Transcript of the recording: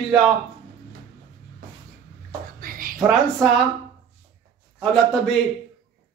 لا فرنسا اولا طبيب.